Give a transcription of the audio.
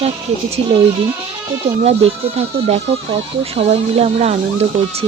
কেটেছিল ওই দিন। তো তোমরা দেখতে থাকো, দেখো কত সবাই মিলে আমরা আনন্দ করছি।